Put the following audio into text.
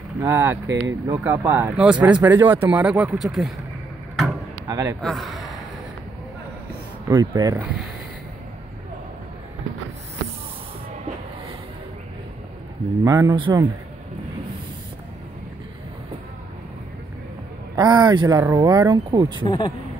Ah, qué loca parce. No, espere, espere, yo voy a tomar agua, Cucho, que... Hágale, pues. Ah. Uy, perro. Mis manos, hombre. Ay, se la robaron, Cucho.